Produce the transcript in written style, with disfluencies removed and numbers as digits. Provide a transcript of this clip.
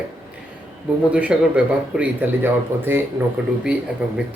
ভূমধ্যসাগর ব্যবহার করে ইতালি যাওয়ার পথে নৌকাডুবি এবং মৃত্যু।